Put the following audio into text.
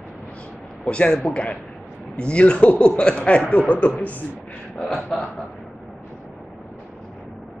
我现在不敢遗漏太多东西。